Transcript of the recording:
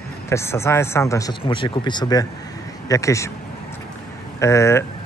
Też Sazae-san, tam w środku możecie kupić sobie jakieś